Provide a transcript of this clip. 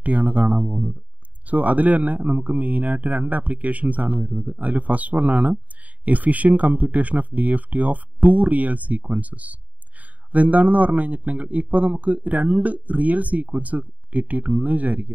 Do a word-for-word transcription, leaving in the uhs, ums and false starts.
T ആണ് കാണാൻ പോകുന്നത്. സോ അതിൽ തന്നെ നമുക്ക് മെയിനായിട്ട് രണ്ട് ആപ്ലിക്കേഷൻസ് ആണ് വരുന്നത്. അതിൽ ഫസ്റ്റ് വൺ ആണ് efficient computation of D F T of two real sequences. അതെന്താണെന്ന് പറഞ്ഞു കഴിഞ്ഞിട്ടുണ്ടെങ്കിൽ, ഇപ്പോൾ നമുക്ക് രണ്ട് റിയൽ സീക്വൻസ് കിട്ടിയിട്ടുണ്ടെന്ന് വിചാരിക്കുക.